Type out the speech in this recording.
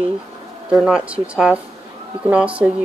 They're not too tough. You can also